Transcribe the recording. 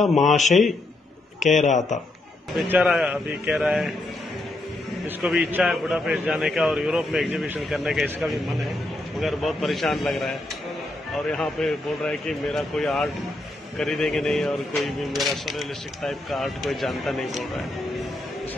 महाशय कह रहा था। बेचारा अभी कह रहा है, इसको भी इच्छा है बुडापेस्ट जाने का और यूरोप में एग्जीबिशन करने का, इसका भी मन है, मगर बहुत परेशान लग रहा है। और यहाँ पे बोल रहा है कि मेरा कोई आर्ट खरीदेंगे नहीं और कोई भी मेरा सुरियलिस्टिक टाइप का आर्ट कोई जानता नहीं बोल रहा है।